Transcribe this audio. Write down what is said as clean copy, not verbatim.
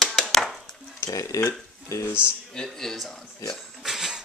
Okay, it is. It is on. Yeah.